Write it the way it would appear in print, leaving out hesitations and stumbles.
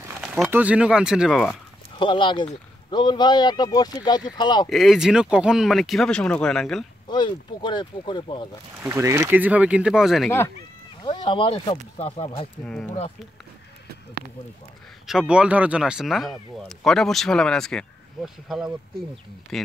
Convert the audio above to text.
কত ঝিনুক আনছেন রে বাবা? লাগে যে রবুল ভাই একটা বড়শি গাইতে ফালাও। এই ঝিনুক কখন মানে কিভাবে সংগ্রহ করেন আঙ্কেল? ওই পুকুরে, পুকুরে পাওয়া যায়। পুকুরে এগুলো কেজি ভাবে কিনতে পাওয়া যায় নাকি? ওই আমার সব চাচা ভাই পুকুর আছে, ওই পুকুরে পাওয়া যায়। সব বল ধরার জন্য আসছেন না? হ্যাঁ, বল। কয়টা বড়শি ফেলাবেন আজকে? বড়শি ফেলাবো তিনটি।